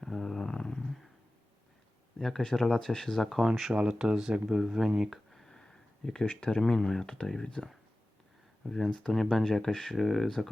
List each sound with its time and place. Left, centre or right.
0.0 s a sound: centre
2.1 s speech: centre
3.8 s speech: centre
4.4 s speech: centre
4.9 s a sound: centre
6.2 s speech: left; by 10.5 s centre